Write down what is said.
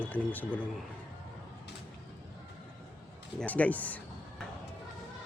Tanim mo sa gulong. Yes, guys.